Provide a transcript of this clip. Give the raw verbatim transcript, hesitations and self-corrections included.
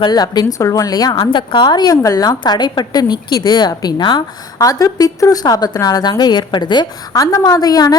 அப்படின்னு சொல்லுவோம் இல்லையா, அந்த காரியங்கள்லாம் தடைப்பட்டு நிற்கிது அப்படின்னா அது பித்ரு சாபத்தினால தாங்க ஏற்படுது. அந்த மாதிரியான.